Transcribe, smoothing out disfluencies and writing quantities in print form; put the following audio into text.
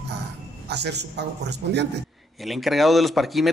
a hacer su pago correspondiente. El encargado de los parquímetros.